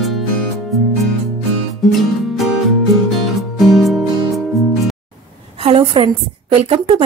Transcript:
Hello friends, welcome to.